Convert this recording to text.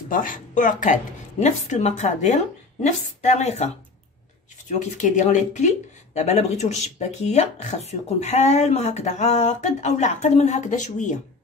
صباح وعقاد، نفس المقادير نفس الطريقة. شفتوا كيف كيديروا les plis؟ دابا الا بغيتو الشباكيه خاصو يكون بحال ما هكذا عاقد او لا عقد من هكذا شوية.